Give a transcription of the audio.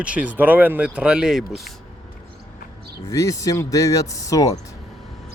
Здоровенний тролейбус. 8900.